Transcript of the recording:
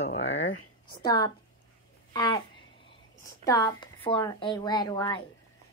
Stop for a red light.